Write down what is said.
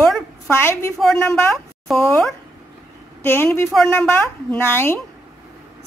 5 before number 4, 10 before number 9.